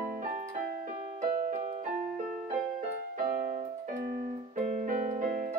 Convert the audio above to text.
(no speech)